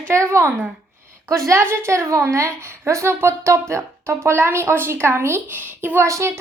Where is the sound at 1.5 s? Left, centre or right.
Right.